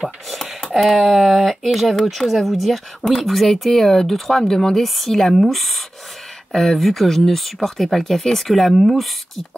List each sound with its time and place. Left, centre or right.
0.0 s computer keyboard: centre
0.9 s speech: centre
3.0 s speech: centre